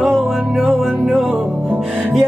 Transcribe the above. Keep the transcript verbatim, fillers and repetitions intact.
I know, I know.